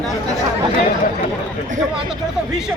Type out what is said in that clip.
त्यामुळे आता थोडंसं व्ही.